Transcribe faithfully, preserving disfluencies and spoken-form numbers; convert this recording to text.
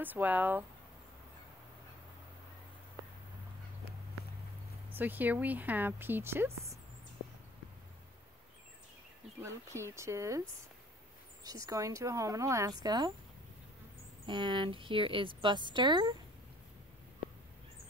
As well. So here we have Peaches. There's little Peaches. She's going to a home in Alaska. And here is Buster.